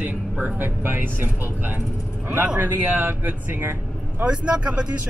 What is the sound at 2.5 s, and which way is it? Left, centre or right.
Speech, right.